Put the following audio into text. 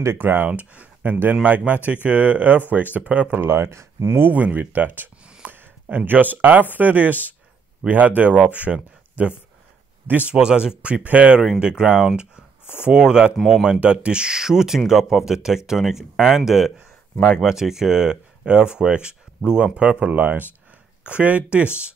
The ground, and then magmatic earthquakes, the purple line, moving with that. And just after this, we had the eruption. This was as if preparing the ground for that moment that this shooting up of the tectonic and the magmatic earthquakes, blue and purple lines, create this.